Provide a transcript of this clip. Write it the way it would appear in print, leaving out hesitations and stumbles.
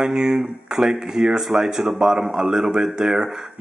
When you click here, slide to the bottom a little bit there,